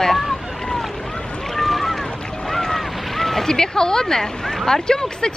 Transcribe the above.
А тебе холодная? А Артему, кстати,